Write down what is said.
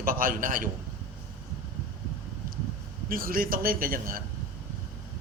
ปะพาอยู่หน้าโยม นี่คือเล่นต้องเล่นกันอย่างนั้น